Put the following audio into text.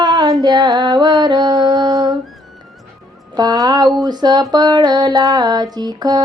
खांद्यावर. पाऊस पडला. चिखल.